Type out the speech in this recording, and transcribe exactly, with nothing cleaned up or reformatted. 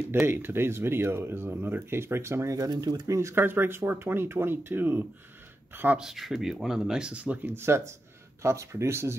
Day. Today's video is another case break summary I got into with Greenies Cards Breaks for twenty twenty-two. Topps Tribute, one of the nicest looking sets Topps produces.